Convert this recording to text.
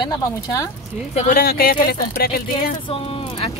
Buena pa' mucha. ¿Sí? ¿Se acuerdan aquellas que le compré aquel día? Esas son.